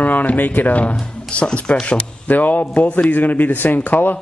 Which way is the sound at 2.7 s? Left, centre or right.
Left.